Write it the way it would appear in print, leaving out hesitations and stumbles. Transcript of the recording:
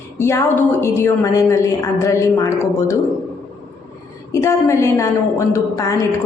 ಯಾವುದು ಇದೆಯೋ ಮನೆಯಲ್ಲಿ ಅದರಲ್ಲಿ ಮಾಡ್ಕೋಬೋದು. ಇದಾದಮೇಲೆ ನಾನು ಒಂದು ಪ್ಯಾನ್ ಇಟ್ಕೊಂಡು.